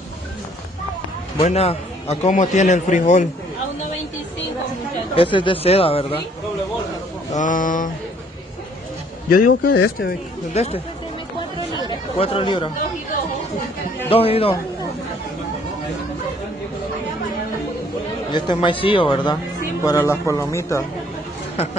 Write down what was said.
Buena, ¿a cómo tiene el frijol? A 1.25, muchachos. Ese es de seda, ¿verdad? Sí. Ah, yo digo que de este, de este. 4 libras. 4 libras. 2 y 2. 2 y 2. Y este es maicillo, ¿verdad? Sí. Para las palomitas.